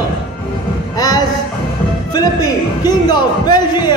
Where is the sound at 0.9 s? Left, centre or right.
Centre.